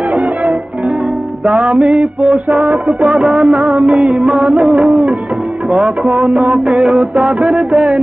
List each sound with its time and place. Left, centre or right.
1.4 s music: right